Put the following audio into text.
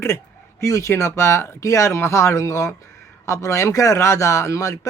PU Chinappa, TR Mahalingam, அப்புறம் MK Radha, அந்த மாதிரி.